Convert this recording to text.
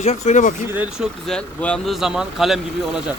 Söyle bakayım. Çizgileri çok güzel. Boyandığı zaman kalem gibi olacak.